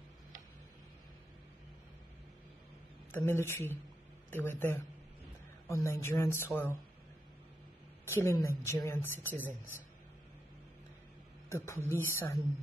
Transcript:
The military, they were there on Nigerian soil, killing Nigerian citizens. The police and